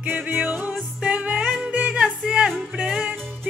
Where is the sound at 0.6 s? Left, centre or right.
Right.